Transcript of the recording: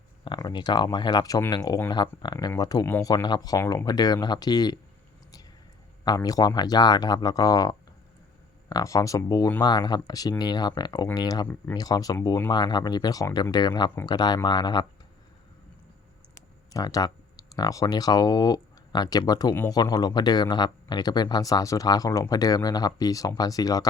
วันนี้ก็เอามาให้รับชมหนึ่งองค์นะครับหนึ่งวัตถุมงคลนะครับของหลวงพ่อเดิมนะครับที่ มีความหายากนะครับ แล้วก็ ความสมบูรณ์มากนะครับ ชิ้นนี้นะครับองค์นี้นะครับมีความสมบูรณ์มากนะครับ อันนี้เป็นของเดิมๆนะครับ ผมก็ได้มานะครับ จาก คนที่เขา เก็บวัตถุมงคลของหลวงพ่อเดิมนะครับ อันนี้ก็เป็นพรรษาสุดท้ายของหลวงพ่อเดิมด้วยนะครับ ปี